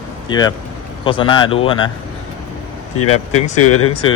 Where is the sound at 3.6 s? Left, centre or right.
Left.